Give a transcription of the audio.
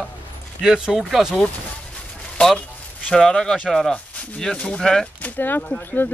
ये सूट का सूट और शरारा का शरारा, ये सूट है। इतना खूबसूरत।